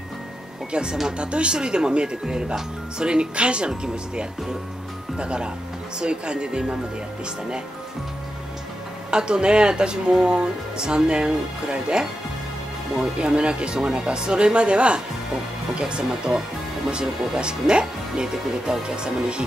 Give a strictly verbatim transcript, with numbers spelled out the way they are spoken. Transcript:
お客様たとえ一人でも見えてくれれば、それに感謝の気持ちでやってる。だからそういう感じで今までやってきたね。あとね、私もさんねんくらいでもうやめなきゃしょうがないから、それまではお, お客様と面白くおかしくね、見えてくれたお客様にひい